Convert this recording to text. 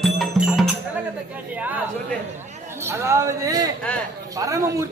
விளக்கத்தை கேட்டியா? சொல்லு. அதாவது பரமமூர்த்தி.